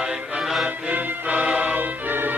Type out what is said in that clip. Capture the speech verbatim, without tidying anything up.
ขณะถึงคราว